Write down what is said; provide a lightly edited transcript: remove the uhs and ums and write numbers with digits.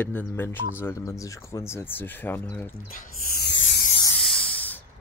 Menschen sollte man sich grundsätzlich fernhalten.